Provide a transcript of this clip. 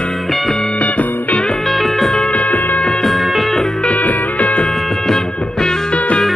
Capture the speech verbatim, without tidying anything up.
(no speech)